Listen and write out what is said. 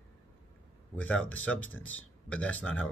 without the substance. But that's not how